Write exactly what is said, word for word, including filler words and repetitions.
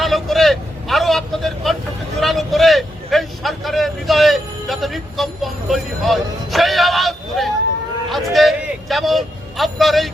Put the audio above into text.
করে আরো আপনাদের কণ্ঠকে জোরালো করে এই সরকারের হৃদয়ে যাতে হৃদকম্পন তৈরি হয়, সেই আওয়াজ করে আজকে যেমন আপনার এই।